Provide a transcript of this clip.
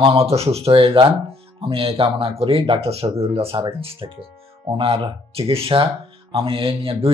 আমার মতো সুস্থ হয়ে যান, আমি এই কামনা করি ডাক্তার শফিউল্লাহ স্যারের কাছ থেকে। ওনার চিকিৎসা আমি এই নিয়ে 2